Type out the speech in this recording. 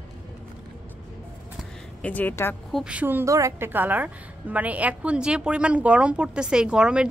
এই যে এটা খুব সুন্দর একটা কালার, মানে এখন যে পরিমাণ গরম পড়তেছে এই গরমের।